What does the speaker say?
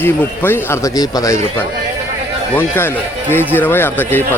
KG 30, అర్ధ KG 15 రూపాయలు. వంకాయలు కేజీ 20, అర్ధ కేజీ.